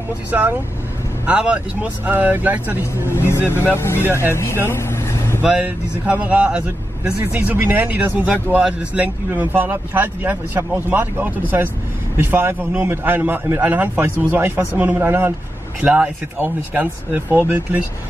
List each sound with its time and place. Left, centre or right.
0.3 s speech: right
3.1 s speech: left
4.0 s speech: right
4.3 s speech: left
4.6 s vehicle: left
5.4 s speech: centre
15.8 s speech: centre
16.3 s speech: right